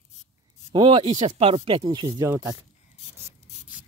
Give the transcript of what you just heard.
О, и сейчас пару пятен еще сделаем так.